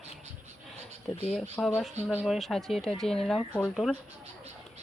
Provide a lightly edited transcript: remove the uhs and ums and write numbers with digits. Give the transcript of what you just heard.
তো দিয়ে আবার সুন্দর করে সাজিয়ে টাজিয়ে নিলাম ফুল টুল।